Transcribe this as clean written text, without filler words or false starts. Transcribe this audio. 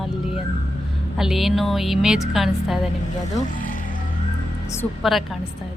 ಅಲ್ಲಿ ಏನು ಇಮೇಜ್ ಕಾಣಿಸ್ತಾ ಇದೆ ನಿಮಗೆ, ಅದು ಸೂಪರಾಗಿ ಕಾಣಿಸ್ತಾ ಇದೆ.